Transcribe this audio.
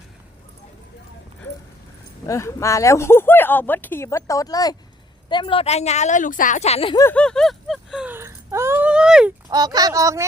เออมาแล้ว อุ้ยออกเบิดขี่เบิดโตดเลย เต็มรถอาญาเลยลูกสาวฉัน เอ้ยออกข้างออกแน่